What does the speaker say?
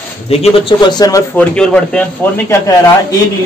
देखिए बच्चों, question number 4 की ओर बढ़ते हैं। 4 में क्या कह रहा है, एक